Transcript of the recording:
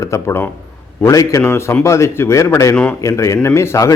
படுத்தப்படும். உழைக்கணும், சம்பாதிச்சு உயர்வடையணும் என்ற எண்ணமே.